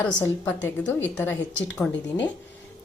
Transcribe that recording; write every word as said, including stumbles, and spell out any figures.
ಸ್ವಲ್ಪ ತೆಗೆದು ಈ ಥರ ಹೆಚ್ಚಿಟ್ಕೊಂಡಿದ್ದೀನಿ.